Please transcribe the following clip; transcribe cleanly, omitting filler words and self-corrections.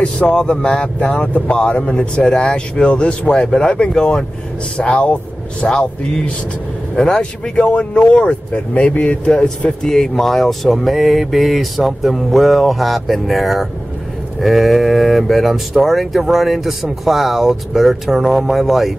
I saw the map down at the bottom and it said Asheville this way, but I've been going south, southeast, and I should be going north, but maybe it's 58 miles, so maybe something will happen there. But I'm starting to run into some clouds. Better turn on my light.